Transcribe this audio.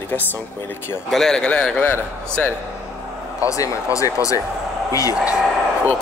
Ligação com ele aqui, ó. Galera, galera, galera, sério. Pausei, mano, pausei, pausei. Ui. Ô,